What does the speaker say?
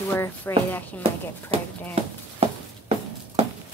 We're afraid that she might get pregnant.